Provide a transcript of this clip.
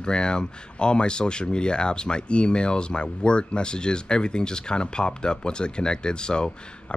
All my social media apps, my emails, my work messages, everything just kind of popped up once it connected. So I